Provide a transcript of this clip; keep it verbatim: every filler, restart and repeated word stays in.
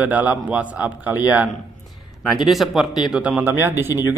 Dalam WhatsApp kalian. Nah, jadi seperti itu teman-teman ya. Di sini juga.